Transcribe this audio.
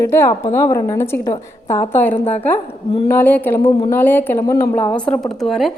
அப்போ தான் அவரை நினச்சிக்கிட்டோம், தாத்தா இருந்தாக்கா முன்னாலேயே கிளம்பு முன்னாலேயே கிளம்புன்னு நம்மளை அவசரப்படுத்துவார்.